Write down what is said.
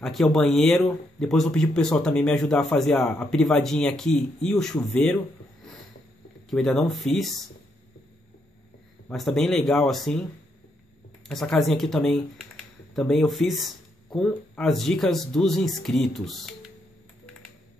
Aqui é o banheiro. Depois vou pedir pro pessoal também me ajudar a fazer a privadinha aqui e o chuveiro, que eu ainda não fiz. Mas tá bem legal assim. Essa casinha aqui também eu fiz com as dicas dos inscritos.